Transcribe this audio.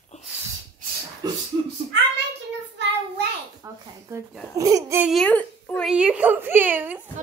I'm making it fly away. Okay, good girl. Were you confused?